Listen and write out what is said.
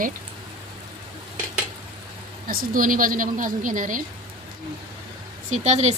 असं दोन्ही बाजूने आपण भाजून घेणार आहे. सीताज.